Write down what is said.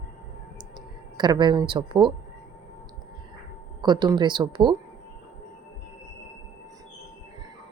ಕರಿಬೇವಿನ ಸೊಪ್ಪು, ಕೊತ್ತಂಬರಿ ಸೊಪ್ಪು.